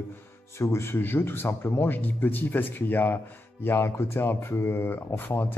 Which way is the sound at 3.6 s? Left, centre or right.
Left.